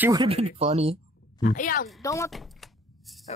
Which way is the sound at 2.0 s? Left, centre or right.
Centre.